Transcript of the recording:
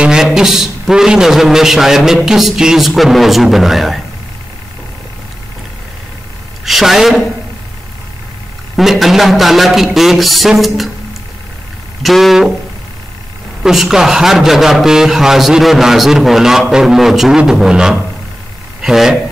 हैं इस पूरी नज़म में शायर ने किस चीज को मौजू बनाया है। शायर ने अल्लाह ताला की एक सिफत जो उसका हर जगह पे हाजिर और नाजिर होना और मौजूद होना है।